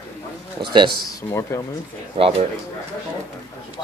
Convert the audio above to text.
What's this? Some more Pale Moon. Robert.